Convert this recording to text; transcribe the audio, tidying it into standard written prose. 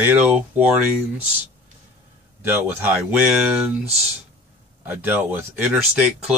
Tornado warnings, dealt with high winds, I dealt with interstate